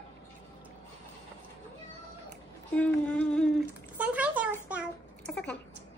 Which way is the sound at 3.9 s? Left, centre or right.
Centre.